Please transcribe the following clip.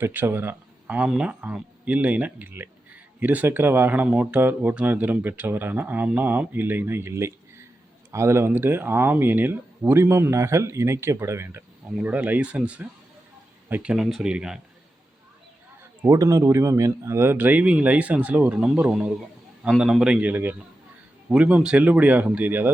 பெற்றவரா? ஆம்னா ஆம், இல்லைன்னா இல்லை. இருசக்கர வாகன மோட்டார் ஓட்டுநர் திறம் பெற்றவரானா ஆம்னா ஆம், இல்லைன்னா இல்லை. அதில் வந்துட்டு ஆம் எனில் உரிமம் நகல் இணைக்கப்பட வேண்டும். உங்களோட லைசன்ஸு வைக்கணும்னு சொல்லியிருக்காங்க. ஓட்டுநர் உரிமம் எண், அதாவது டிரைவிங் லைசன்ஸில் ஒரு நம்பர் ஒன்று இருக்கும், அந்த நம்பரை இங்கே எழுதிடணும். உரிமம் செல்லுபடியாகும் தேதி, அதாவது.